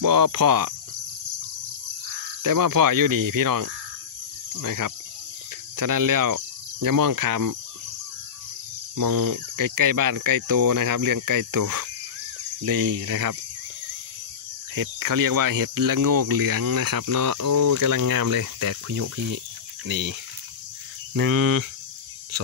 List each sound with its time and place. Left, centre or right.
0.0 s speech: right
2.4 s speech: right
8.9 s speech: right
14.8 s speech: right